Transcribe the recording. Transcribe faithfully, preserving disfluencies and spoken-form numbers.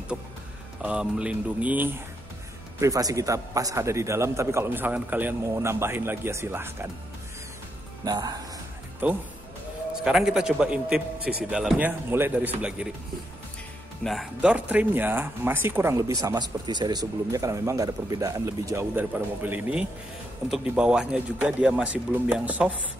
Untuk uh, melindungi privasi kita pas ada di dalam. Tapi kalau misalkan kalian mau nambahin lagi ya silahkan. Nah, itu. Sekarang kita coba intip sisi dalamnya mulai dari sebelah kiri. Nah, door trimnya masih kurang lebih sama seperti seri sebelumnya karena memang nggak ada perbedaan lebih jauh daripada mobil ini. Untuk di bawahnya juga dia masih belum yang soft.